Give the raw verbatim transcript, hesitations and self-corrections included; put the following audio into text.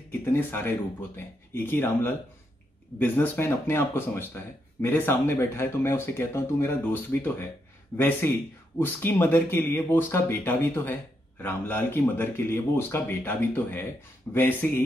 कितने सारे रूप होते हैं। एक ही रामलाल बिजनेसमैन अपने आप को समझता है, मेरे सामने बैठा है तो मैं उसे कहता हूं तू मेरा दोस्त भी तो है, वैसे ही उसकी मदर के लिए वो उसका बेटा भी तो है, रामलाल की मदर के लिए वो उसका बेटा भी तो है। वैसे ही।